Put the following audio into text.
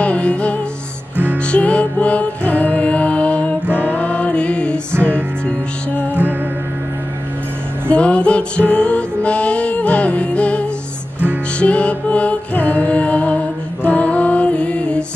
This ship will carry our bodies safe to shore. Though the truth may vary, this ship will carry our bodies.